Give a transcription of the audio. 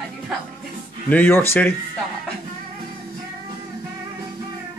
I do not like this. New York City. Stop.